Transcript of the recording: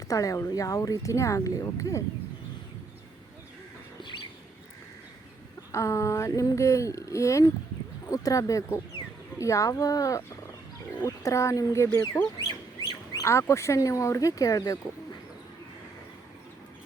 ಕೊಡ್ತಾಳೆ ಅವಳು, ಯಾವ ರೀತಿಯೇ ಆಗಲಿ. ಓಕೆ, ನಿಮಗೆ ಏನು ಉತ್ತರ ಬೇಕು, ಯಾವ ಉತ್ತರ ನಿಮಗೆ ಬೇಕು, ಆ ಕ್ವಶನ್ ನೀವು ಅವ್ರಿಗೆ ಕೇಳಬೇಕು.